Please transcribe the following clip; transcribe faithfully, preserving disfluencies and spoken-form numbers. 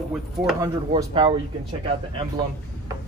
With four hundred horsepower, you can check out the emblem.